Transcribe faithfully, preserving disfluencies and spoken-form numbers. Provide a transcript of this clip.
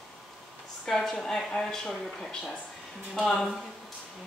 sculpture. I, I'll show you pictures. Um,